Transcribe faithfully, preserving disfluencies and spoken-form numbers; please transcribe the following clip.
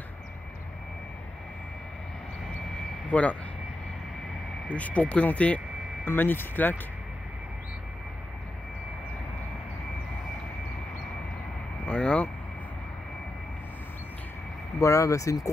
Voilà. Juste pour présenter un magnifique lac. Voilà. Voilà, bah c'est une course.